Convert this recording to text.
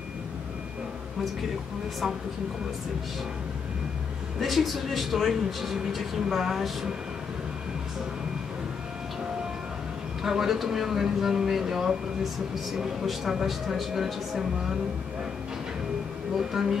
Mas eu queria conversar um pouquinho com vocês. Deixem sugestões, gente, de vídeo aqui embaixo. Agora eu tô me organizando melhor pra ver se eu consigo postar bastante durante a semana. Voltar a minha